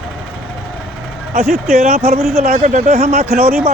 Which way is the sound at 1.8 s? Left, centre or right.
Right.